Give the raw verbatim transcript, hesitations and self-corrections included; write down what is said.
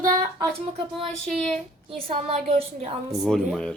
Burada açma kapama şeyi insanlar görsün diye, anlasın diye. Volüm Ayarı.